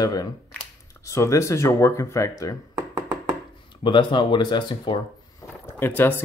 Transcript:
So this is your working factor, but that's not what it's asking for. It's asking